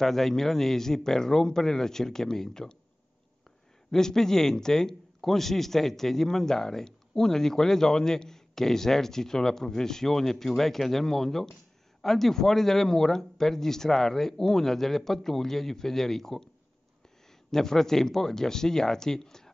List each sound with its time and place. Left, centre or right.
0.0 s a man's voice: centre
3.9 s a man's voice: centre
17.5 s a man's voice: centre